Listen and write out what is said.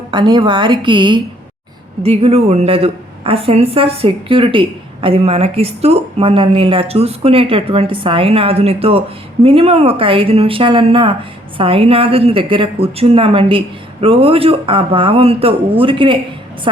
అనే వారికి దిగులు ఉండదు. ఆ sense of security అది మనకిస్తూ మనల్ని ఇలా చూసుకునేటటువంటి సాయినాథునితో మినిమం ఒక 5 నిమిషాలన్నా సాయినాథుని దగ్గర కూర్చుందామండి. రోజు ఆ భావంతో ఊరికినే.